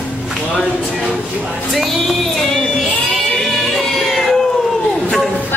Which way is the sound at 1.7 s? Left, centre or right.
Centre.